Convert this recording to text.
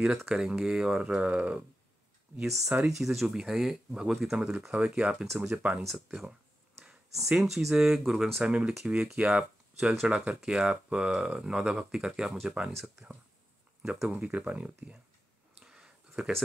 तीर्थ करेंगे और ये सारी चीज़ें जो भी हैं, ये भगवत गीता में तो लिखा हुआ है कि आप इनसे मुझे पा नहीं सकते हो। सेम चीज़ें गुरु ग्रंथ साहिब में भी लिखी हुई है कि आप जल चढ़ा करके, आप नौदा भक्ति करके आप मुझे पा नहीं सकते हो जब तक उनकी कृपा नहीं होती है। तो फिर कैसे?